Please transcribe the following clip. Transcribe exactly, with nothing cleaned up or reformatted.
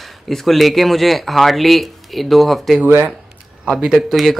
इसको लेके मुझे हार्डली दो हफ्ते हुए हैं, अभी तक तो ये।